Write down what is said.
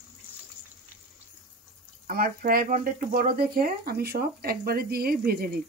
আমার ফ্রাই প্যানটা একটু বড় দেখে আমি সব একবারে দিয়ে ভেজে নিচ্ছি।